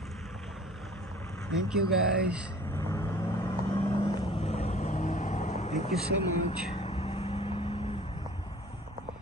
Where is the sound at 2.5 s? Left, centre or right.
Centre.